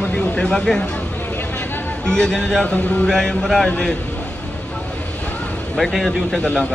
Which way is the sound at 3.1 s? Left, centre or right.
Centre.